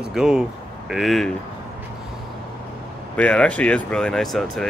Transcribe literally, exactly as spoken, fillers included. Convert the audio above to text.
Let's go. Hey. But yeah, it actually is really nice out today.